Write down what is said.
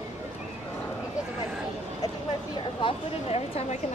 Because of my feet. I think my feet are flat-footed, and every time I can.